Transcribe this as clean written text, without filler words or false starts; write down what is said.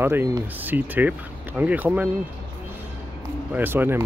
Gerade in Si Thep angekommen, bei so einem